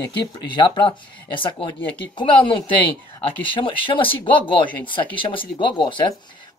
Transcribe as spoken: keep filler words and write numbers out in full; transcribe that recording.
Aqui, já pra essa cordinha aqui, como ela não tem, aqui chama, chama-se gogó, gente. Isso aqui chama-se de gogó, certo?